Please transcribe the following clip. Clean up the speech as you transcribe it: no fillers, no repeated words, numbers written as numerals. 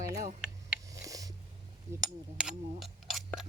แล้ว อีกมือไปหาหมอ